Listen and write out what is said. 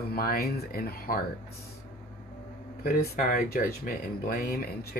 Minds and hearts. Put aside judgment and blame and